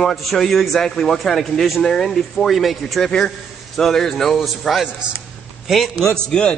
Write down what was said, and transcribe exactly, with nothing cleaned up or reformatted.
Want to show you exactly what kind of condition they're in before you make your trip here, so there's no surprises. Paint looks good.